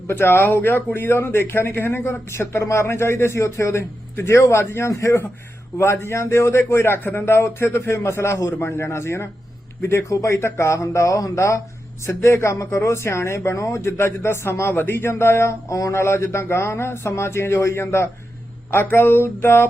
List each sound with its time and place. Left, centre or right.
0.1 s speech: left
8.4 s speech: left
8.6 s speech: left